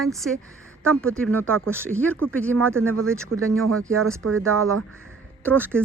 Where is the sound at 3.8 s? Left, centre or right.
Right.